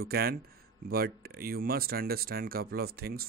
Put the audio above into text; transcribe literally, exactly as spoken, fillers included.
You can, but you must understand couple of things.